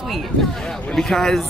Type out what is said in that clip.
Because